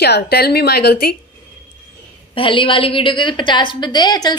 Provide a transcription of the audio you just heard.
क्या? Tell me my गलती। पहली वाली वीडियो के 50 रुपए दे, चल।